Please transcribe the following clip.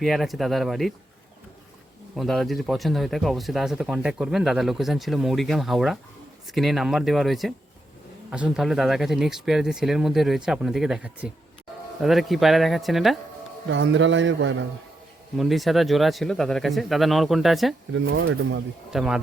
Pair আছে দাদার বাড়ির। ও দাদা যদি পছন্দ হয়ে থাকে অবশ্যই দাদার সাথে কন্ট্যাক্ট করবেন। দাদার লোকেশন ছিল মৌরিগ্রাম, হাওড়া। স্ক্রিনে নাম্বার দেওয়া রয়েছে। আসুন তাহলে দাদার কাছে নেক্সট পেয়ার যে সেলের মধ্যে রয়েছে আপনাদেরকে দেখাচ্ছি। দাদারা কি পায়রা দেখাচ্ছেন এটা? এটা আন্ধ্রা লাইনের পায়রা আছে। মুন্ডির সাদা জোড়া ছিল দাদার কাছে। দাদা নর কোনটা আছে? এটা নর, এটা মাদি। এটা মাদি।